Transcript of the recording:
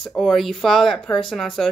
Or you follow that person on social.